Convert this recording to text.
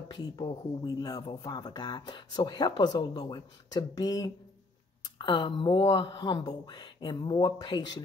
People who we love, oh Father God. So help us, oh Lord, to be more humble and more patient.